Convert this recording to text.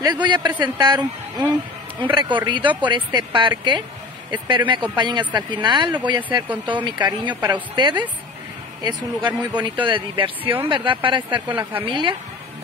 Les voy a presentar un recorrido por este parque. Espero me acompañen hasta el final. Lo voy a hacer con todo mi cariño para ustedes. Es un lugar muy bonito de diversión, ¿verdad? Para estar con la familia.